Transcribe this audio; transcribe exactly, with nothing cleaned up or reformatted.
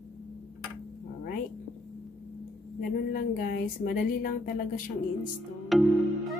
Alright. Ganun lang guys. Madali lang talaga siyang i-install.